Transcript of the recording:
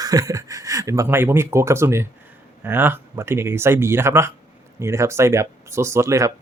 เป็นหมากไม้บ่มีกกครับซุมนี้ บัดทีนี้ก็สิใส่บีนะครับเนาะ นี่นะครับ ใส่แบบสดๆ เลยครับ